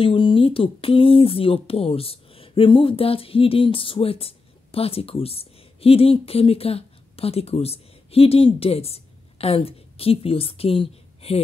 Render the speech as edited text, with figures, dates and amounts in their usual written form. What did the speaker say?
You need to cleanse your pores, remove that hidden sweat particles, hidden chemical particles, hidden dirt, and keep your skin healthy.